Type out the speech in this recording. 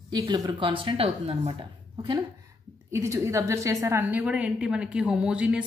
Equilibrium constant అవుతుంది అనమాట. ఓకేనా? ఇది అబ్జర్వ్ చేశారా? అన్నీ కూడా ఏంటి మనకి హోమోజీనియస్.